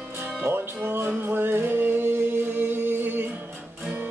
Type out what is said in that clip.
Points one way.